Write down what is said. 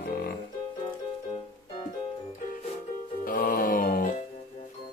うん。